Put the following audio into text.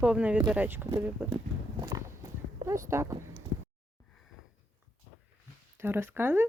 Повне відеречко тобі буде. Ось так. Та розказуй.